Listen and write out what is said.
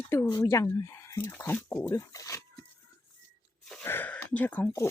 Tug yees khoov kum, ntshe khoov kum.